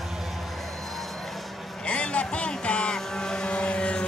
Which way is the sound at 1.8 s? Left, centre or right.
Left.